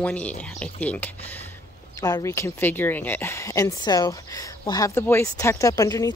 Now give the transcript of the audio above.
I think, reconfiguring it. And so we'll have the boys tucked up underneath.